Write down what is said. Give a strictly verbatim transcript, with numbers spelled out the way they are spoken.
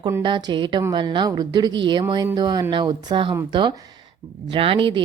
చేయటం వలన వృద్ధుడికి ఏమైందో అన్న ఉత్సాహంతో రాణి.